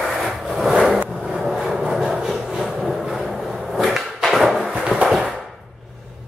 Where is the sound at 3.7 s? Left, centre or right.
Centre.